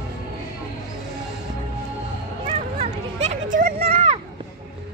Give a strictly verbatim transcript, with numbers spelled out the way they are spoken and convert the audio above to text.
देख झूला।